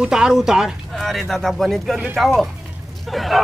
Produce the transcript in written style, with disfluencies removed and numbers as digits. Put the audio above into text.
उतार, उतार। अरे दादा, बने कर भी का हो?